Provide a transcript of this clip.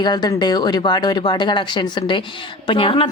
ഉണ്ട്, ഒരുപാട് ഒരുപാട് കളക്ഷൻസ് ഉണ്ട്. അപ്പം ഞാൻ